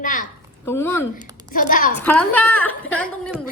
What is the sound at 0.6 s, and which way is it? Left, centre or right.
Speech, centre.